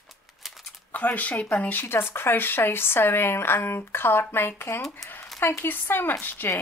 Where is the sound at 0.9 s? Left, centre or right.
Left.